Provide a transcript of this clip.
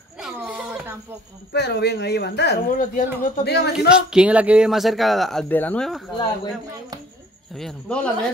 No, tampoco. Pero bien ahí va a andar. Como unos 10 minutos. Dígame si no. ¿Quién es la que vive más cerca de la nueva? La Wendy. ¿Ya vieron? No, la